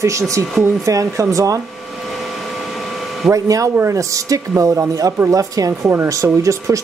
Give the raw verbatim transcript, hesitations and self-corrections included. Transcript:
Efficiency cooling fan comes on. Right now we're in a stick mode on the upper left-hand corner, so we just push